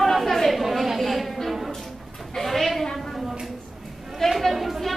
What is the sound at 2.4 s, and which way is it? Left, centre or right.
Speech, centre.